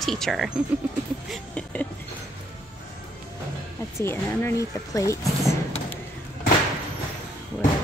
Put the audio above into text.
Teacher. Let's see, and underneath the plates were